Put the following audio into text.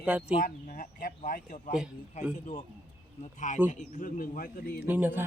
ก็สิ วันนะฮะแคปไว้จดไว้หรือใครสะดวกนะถ่ายจากอีกเครื่องหนึ่งไว้ก็ดี นี่นะคะ